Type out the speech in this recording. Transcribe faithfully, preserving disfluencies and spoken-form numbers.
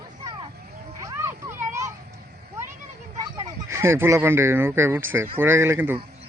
এই পোলাপান্ডে নৌকায় উঠছে, পড়ে গেলে কিন্তু।